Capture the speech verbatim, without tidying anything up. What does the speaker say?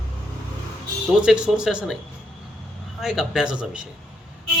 तोच एक सोर्स आहे असं नाही, हा एक अभ्यासाचा विषय.